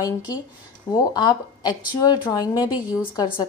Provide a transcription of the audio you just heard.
की, वो आप एक्चुअल ड्राइंग में भी यूज़ कर सकते।